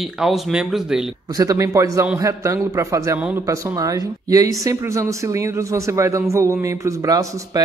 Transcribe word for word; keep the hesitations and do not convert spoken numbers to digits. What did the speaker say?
aos membros dele. Você também pode usar um retângulo para fazer a mão do personagem. E aí, sempre usando cilindros, você vai dando volume para os braços, pés.